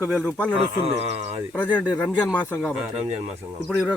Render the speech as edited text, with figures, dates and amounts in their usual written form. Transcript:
1,000 రూపాయలు నడుస్తుంది. అది. ప్రజెంట్ రంజాన్ మాసం కాబట్టి. రంజాన్ మాసం కాబట్టి. ఇప్పుడు.